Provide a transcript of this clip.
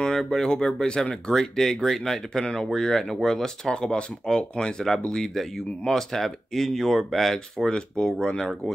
On, everybody? Hope everybody's having a great day, great night, depending on where you're at in the world. Let's talk about some altcoins that I believe that you must have in your bags for this bull run that are going